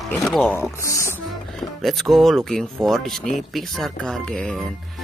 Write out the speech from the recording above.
In the box. Let's go looking for Disney Pixar car again.